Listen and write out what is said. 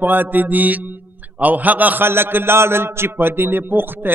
پاتې دي، او هغه خلک لاړل چې په دین پخته.